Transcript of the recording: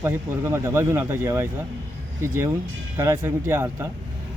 हे पोरगं मग डबा घेऊन आलता जेवायचा, ते जेवण करायचं मी ते आलता.